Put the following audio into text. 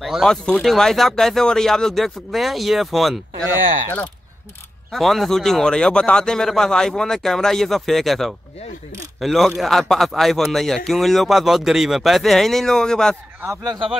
और शूटिंग भाई साहब कैसे हो रही है आप लोग देख सकते हैं, ये फोन से शूटिंग हो रही है। और बताते हैं मेरे पास आईफोन है, कैमरा ये सब फेक है सब। इन लोगों के पास आईफोन नहीं है, क्यों इन लोगों के पास बहुत गरीब है, पैसे हैं ही नहीं इन लोगों के पास। आप लोग।